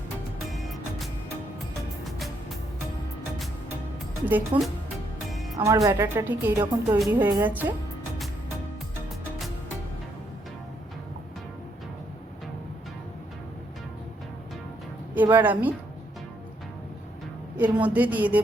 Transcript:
দেখুন, আমার ব্যাটারটা ঠিক এইরকম তৈরি হয়ে গেছে। এবার আমি এর মধ্যে দিয়ে দেব।